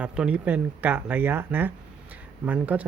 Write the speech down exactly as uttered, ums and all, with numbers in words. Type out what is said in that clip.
ตัวนี้เป็นกะระยะนะ มันก็จะ